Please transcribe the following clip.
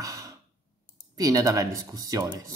Fine della discussione.